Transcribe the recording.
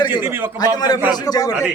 మీ ఒక్క బాబుతో కాదు. అది.